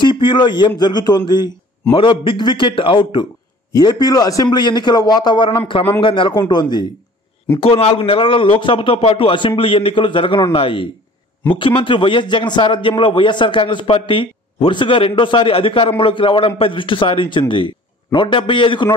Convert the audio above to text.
వైసీపీలో ఏం జరుగుతోంది? మరో big wicket out. ఏపీలో అసెంబ్లీ ఎన్నికల వాతావరణం క్రమంగా నెలకొంటోంది. ఇంకో 4 నెలల్లో లోక్సభతో పాటు అసెంబ్లీ ఎన్నికలు జరగనున్నాయి. ముఖ్యమంత్రి వైఎస్ జగన్ సారథ్యంలో వైఎస్ఆర్ కాంగ్రెస్ పార్టీ వరుసగా రెండోసారి అధికారంలోకి రావడంపై దృష్టి సారించింది. 175కు